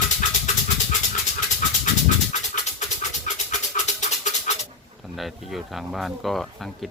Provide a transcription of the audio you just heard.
ท่านใดที่อยู่ทางบ้านก็ตั้งจิต